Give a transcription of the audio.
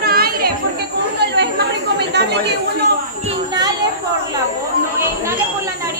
Aire, porque uno es más recomendable que uno inhale por la boca, no, inhale por la nariz.